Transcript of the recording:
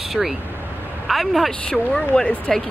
Street. I'm not sure what is taking